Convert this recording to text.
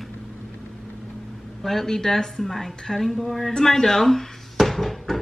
Lightly dust my cutting board. This is my dough.